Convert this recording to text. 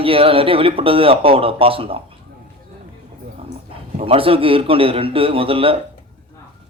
இங்கே நிறைய வெளிப்பட்டது அப்பாவோட பாசம்தான். ஆமாம், ஒரு மனுஷனுக்கு இருக்க வேண்டியது ரெண்டு. முதல்ல.